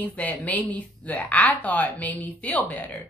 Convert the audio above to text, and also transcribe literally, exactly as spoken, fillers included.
That made me, that I thought made me feel better.